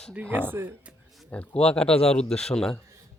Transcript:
ঠিক আছে। কুয়াকাটা যাওয়ার উদ্দেশ্য না।